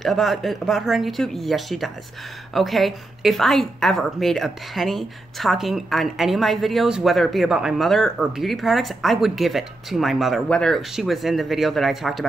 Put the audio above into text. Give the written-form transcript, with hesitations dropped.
About her on YouTube? Yes, she does. Okay? If I ever made a penny talking on any of my videos, whether it be about my mother or beauty products, I would give it to my mother, whether she was in the video that I talked about.